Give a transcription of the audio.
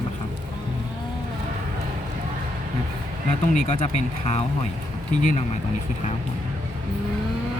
ครับ แล้วตรงนี้ก็จะเป็นเท้าหอยครับที่ยื่นออกมาตรงนี้คือเท้าหอย อืม